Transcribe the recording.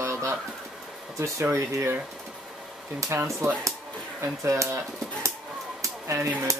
But I'll just show you here. You can cancel it into any move.